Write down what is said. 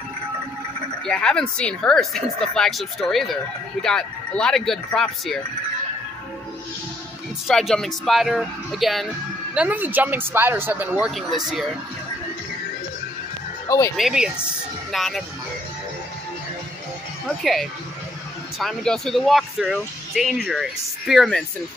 Yeah, I haven't seen her since the flagship store either. We got a lot of good props here. Let's try Jumping Spider again. None of the Jumping Spiders have been working this year. Oh wait, maybe it's... Nah, never mind. Okay. Time to go through the walkthrough. Danger, experiments in